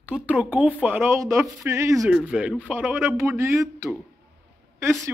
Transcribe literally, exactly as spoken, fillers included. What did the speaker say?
Tu trocou o farol da Fazer, velho. O farol era bonito. Esse